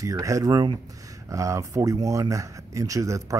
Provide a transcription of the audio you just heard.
Your headroom, 41 inches. That's probably